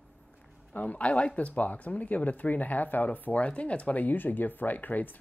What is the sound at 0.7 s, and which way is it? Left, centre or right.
Speech, left.